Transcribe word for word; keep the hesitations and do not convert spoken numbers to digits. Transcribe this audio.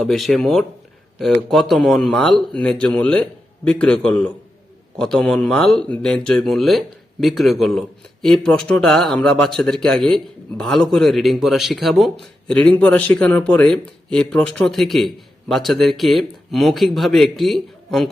তবে সে মোট আহ, কত মন মাল ন্যায্য মূল্যে বিক্রয় করলো? কত মন মাল ন্যায্য মূল্যে বিক্রয় করলো? এই প্রশ্নটা আমরা বাচ্চাদেরকে আগে ভালো করে রিডিং পড়া শিখাবো। রিডিং পড়া শেখানোর পরে এই প্রশ্ন থেকে বাচ্চাদেরকে মৌখিকভাবে একটি অঙ্ক।